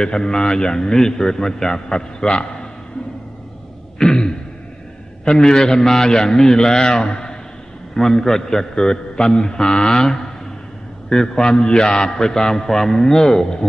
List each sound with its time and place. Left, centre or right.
0.0 s a man's voice: centre
4.0 s a sound: centre
5.3 s a man's voice: centre